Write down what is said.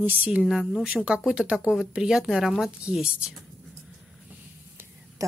Не сильно. Ну, в общем, какой-то такой вот приятный аромат есть.